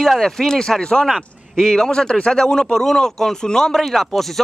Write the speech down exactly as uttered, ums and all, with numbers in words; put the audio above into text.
De Phoenix, Arizona. Y vamos a entrevistar de uno por uno con su nombre y la posición.